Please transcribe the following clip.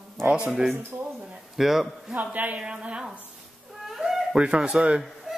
Awesome, dude. Some tools in it. Yep. And help Daddy around the house. What are you trying to say?